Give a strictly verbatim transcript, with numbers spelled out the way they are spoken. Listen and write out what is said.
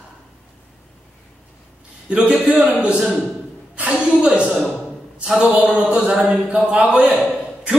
이렇게 표현한 것은 다 이유가 있어요. 사도 바울은 어떤 사람입니까? 과거에